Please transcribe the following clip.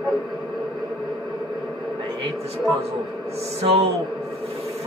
I hate this puzzle so.